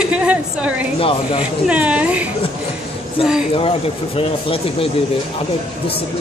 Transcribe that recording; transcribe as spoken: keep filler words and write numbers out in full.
Sorry. No, no. No. No. You rather prefer athletic, maybe the other discipline.